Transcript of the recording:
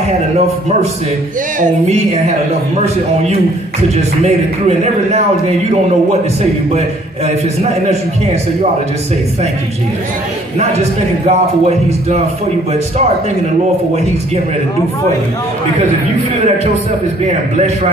Had enough mercy on me and had enough mercy on you to just make it through. And every now and then you don't know what to say, but if it's nothing else you can say, you ought to just say, thank you, Jesus. Not just thanking God for what he's done for you, but start thanking the Lord for what he's getting ready to do for you. Because if you feel that yourself is being blessed right